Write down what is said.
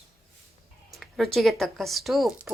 ರುಚಿಗೆ ತಕ್ಕಷ್ಟು ಉಪ್ಪು.